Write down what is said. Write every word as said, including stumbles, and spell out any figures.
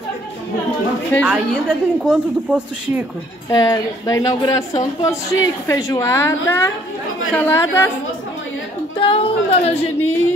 Feijo... Ainda é do encontro do Posto Chico. É, da inauguração do Posto Chico. Feijoada, salada. Então, dona Geni.